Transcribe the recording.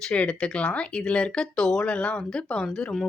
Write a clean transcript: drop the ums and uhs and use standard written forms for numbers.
எடுத்துக்கலாம். இதில் இருக்க தோலெல்லாம் வந்து இப்போ வந்து ரிமூவ்.